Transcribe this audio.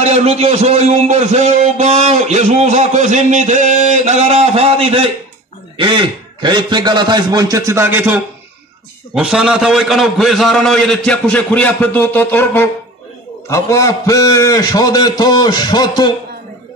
Luxiyo soho yunbursse ubbawu Yesuusakko simmite, nagaraa paaxite. Keehippe galatays bonchchettidaageetoo. Xoossaa naata oyqqanawu guyye zaaranawu yedettiya kushe kuriyaappe duuxxo xorphpho, xaphuwaappe shodetto shotto.